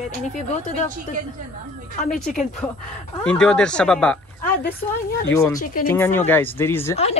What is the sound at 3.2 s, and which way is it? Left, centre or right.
Speech, centre.